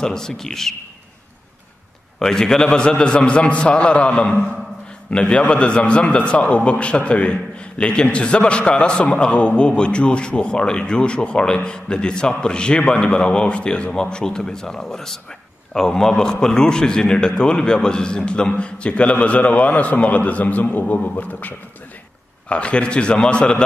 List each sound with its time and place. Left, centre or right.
0.0 s a man's voice: centre
2.1 s a man's voice: centre; by 21.5 s left
22.5 s a man's voice: left